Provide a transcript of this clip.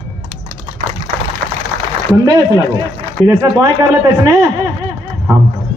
संदेश लगो कि जैसे तोय कर ले तैसने हम।